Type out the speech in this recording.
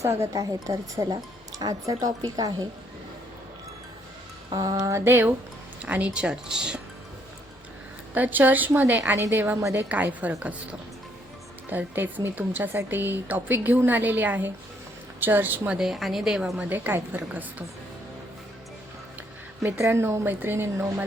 स्वागत आहे. तर चला, आजचा टॉपिक आहे देव आणि चर्च. तर चर्चमध्ये आणि देवामध्ये काय फरक असतो, तर तेच मी तुमच्यासाठी टॉपिक घेऊन आलेली आहे. चर्चमध्ये आणि देवामध्ये काय फरक असतो? मित्रांनो, मैत्रिणींनो, मला